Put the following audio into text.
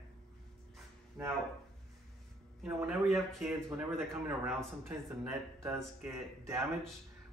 Now, you know, whenever you have kids, whenever they're coming around, sometimes the net does get damaged.